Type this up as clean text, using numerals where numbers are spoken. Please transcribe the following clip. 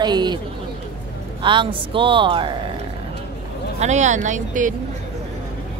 8 ang score. Ano yan? 19?